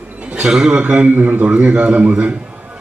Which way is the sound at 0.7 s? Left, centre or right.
Right.